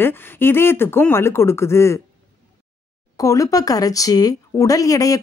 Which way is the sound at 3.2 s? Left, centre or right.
Left.